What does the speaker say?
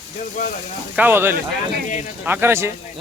काय भाव झाले? 1100.